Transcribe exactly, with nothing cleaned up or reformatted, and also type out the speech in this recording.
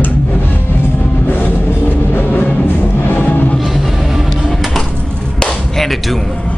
Hand it to him.